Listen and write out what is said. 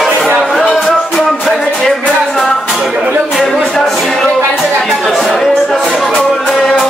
Αγαπάμε και εμένα και μην τα σύρω, είδες ένα σε το λέω.